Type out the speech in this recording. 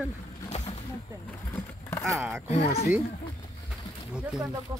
No tengo. Ah, ¿cómo así? No tiene. Yo cuando